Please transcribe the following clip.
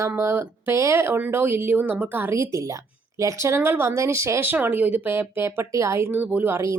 പേ ഉണ്ടോ ഇല്ലയോ എന്ന് നമുക്കറിയത്തില്ല. ലക്ഷണങ്ങൾ വന്നതിന് ശേഷമാണ് അയ്യോ ഇത് പേപ്പട്ടി ആയിരുന്നത് പോലും അറിയുന്നത്.